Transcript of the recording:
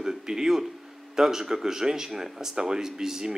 Этот период, так же как и женщины, оставались без земель.